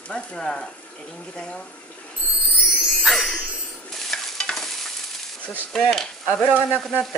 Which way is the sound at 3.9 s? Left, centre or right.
Centre.